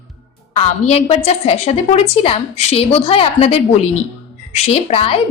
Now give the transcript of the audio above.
আমি একবার যা ফ্যাসাদে পড়েছিলাম সে বোধহয় আপনাদের বলিনি। সে প্রায়